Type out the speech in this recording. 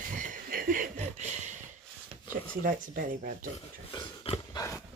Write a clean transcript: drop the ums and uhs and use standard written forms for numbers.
Trixie likes a belly rub, don't you, Trix?